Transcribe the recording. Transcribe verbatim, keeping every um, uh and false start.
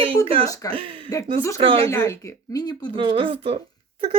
Подушка. Як Ну, подушка для справді. ляльки. Міні-подушка. Просто. Така.